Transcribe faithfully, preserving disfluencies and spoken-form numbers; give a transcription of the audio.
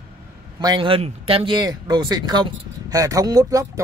Màn hình cam dê, đồ xịn không, hệ thống mút lóc.